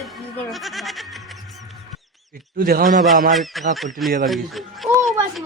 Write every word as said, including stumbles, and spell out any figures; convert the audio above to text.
একটু দেখাও না বা, আমার টাকা কলটি লিয়ে বাগিয়েছে। ও বাস।